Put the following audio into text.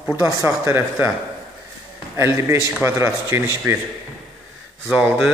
Buradan sağ tərəfdə 55 kvadrat geniş bir zaldır.